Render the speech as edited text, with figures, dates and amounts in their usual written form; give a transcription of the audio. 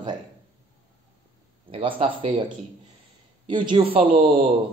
Velho. O negócio tá feio aqui. E o Dio falou: